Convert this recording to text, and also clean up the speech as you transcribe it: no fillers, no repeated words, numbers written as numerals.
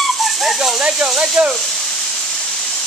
Let go, let go, let go.